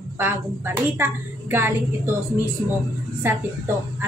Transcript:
Bagong balita, galing ito mismo sa TikTok.